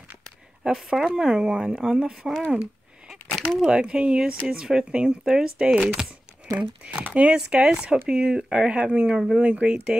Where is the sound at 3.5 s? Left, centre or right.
Centre.